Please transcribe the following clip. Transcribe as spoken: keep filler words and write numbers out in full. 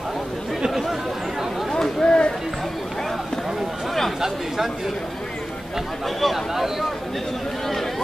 Santi, Santi.